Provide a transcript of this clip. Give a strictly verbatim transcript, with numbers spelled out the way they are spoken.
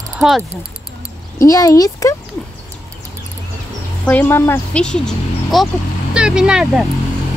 Rosa. E a isca foi uma mafiche de coco turbinada.